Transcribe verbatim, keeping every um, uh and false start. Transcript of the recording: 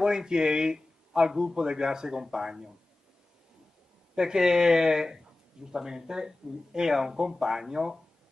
Volentieri al gruppo del Grazie Compagno, perché giustamente lui era un compagno.